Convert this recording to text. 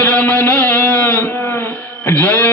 Raman Jai.